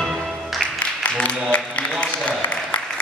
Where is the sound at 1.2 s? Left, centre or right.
Left.